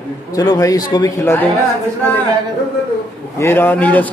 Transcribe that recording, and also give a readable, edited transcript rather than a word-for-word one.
चलो भाई इसको भी खिला दो। ये रहा नीरज।